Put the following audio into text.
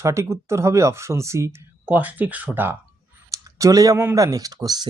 সঠিক উত্তর হবে option C, caustic soda. চলে যাব আমরা নেক্সট কোশ্চেন।